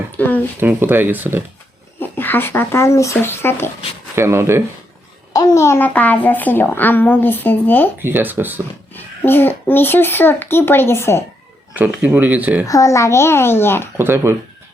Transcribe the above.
তুমি কোথায় গেছিলে? হাসপাতাল মিশুর সাথে। কেন রে? এমনি এনা কাজ আছিল, আম্মু গেছে যে। কি কাজ করছো? মিশুর চটকি পড়ে গেছে। চটকি পড়ে গেছে? হ, লাগে নাই আর। কোথায় পড়ে?